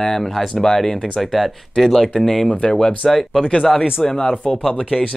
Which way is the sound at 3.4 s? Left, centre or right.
Left.